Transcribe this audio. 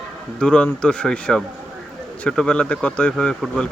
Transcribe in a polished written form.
দুরন্ত শৈশব। ছোটবেলাতে কত এভাবে ফুটবল।